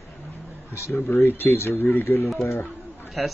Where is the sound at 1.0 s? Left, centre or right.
Left.